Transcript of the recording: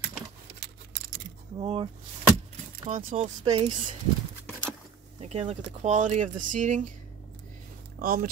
More console space. Again, look at the quality of the seating. All